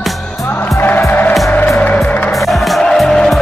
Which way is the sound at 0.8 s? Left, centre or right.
Left.